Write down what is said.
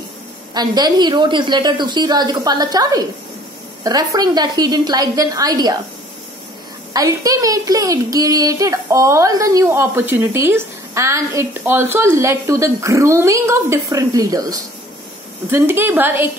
And then he wrote his letter to C. Rajagopalachari, referring that he didn't like that idea. Ultimately, it created all the new opportunities and it also led to the grooming of different leaders. जिंदगी भर एक